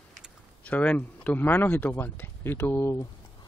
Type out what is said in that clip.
Se ven tus manos y tus guantes y tu.